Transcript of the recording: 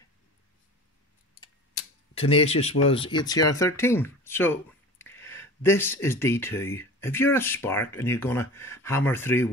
Tenacious was 8CR13. So this is D2. If you're a spark and you're going to hammer through